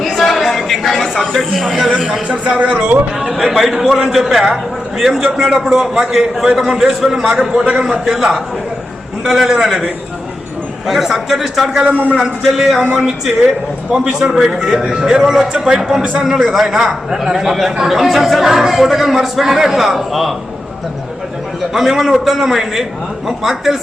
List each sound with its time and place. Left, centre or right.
0.1 s chatter: centre
1.2 s a sound: centre
1.5 s a man's voice: centre
2.2 s speech: right
3.4 s a man's voice: centre
5.5 s a man's voice: centre
10.8 s a man's voice: centre
11.9 s a man's voice: right
12.4 s a man's voice: centre
13.9 s a man's voice: centre
21.7 s a man's voice: centre